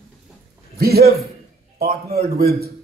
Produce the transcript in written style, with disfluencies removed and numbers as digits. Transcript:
We have partnered with